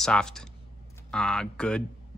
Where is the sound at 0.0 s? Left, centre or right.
Centre.